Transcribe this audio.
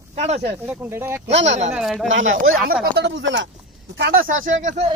কাটা শেষ। এটা কোনটা? এটা এক না না না না না, ওই আমার কথাটা বুঝে না, কাটা শেষ হয়ে গেছে।